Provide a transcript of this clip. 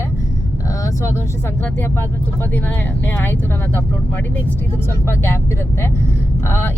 So ಅದು ಅಷ್ಟೇ, ಸಂಕ್ರಾಂತಿ ಹಬ್ಬ ಆದ್ಮೇಲೆ ತುಂಬ ದಿನನೇ ಆಯಿತು ನಾನು ಅದು ಅಪ್ಲೋಡ್ ಮಾಡಿ. ನೆಕ್ಸ್ಟ್ ಇದಕ್ಕೆ ಸ್ವಲ್ಪ ಗ್ಯಾಪ್ ಇರುತ್ತೆ.